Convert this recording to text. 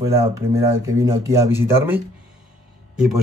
Fue la primera vez que vino aquí a visitarme. Y pues.